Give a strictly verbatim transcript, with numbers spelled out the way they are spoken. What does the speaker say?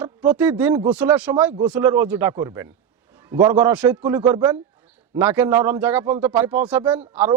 প্রতিদিন গোসলের সময় গোসলের অজুটা করবেন, গড়গড়ার সহিত কুলি করবেন, নাকের নরম জায়গা পর্যন্ত পানি পৌঁছাবেন। আর।